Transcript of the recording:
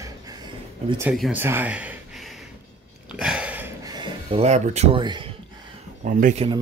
Let me take you inside the laboratory where I'm making the